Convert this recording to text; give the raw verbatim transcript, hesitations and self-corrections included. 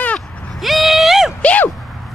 You!